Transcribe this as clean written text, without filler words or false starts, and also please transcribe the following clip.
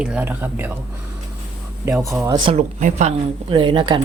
แล้วนะครับ เดี๋ยวขอสรุปให้ฟังเลยนะกัน